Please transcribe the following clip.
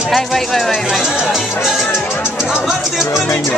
Hey, wait, wait, wait, wait.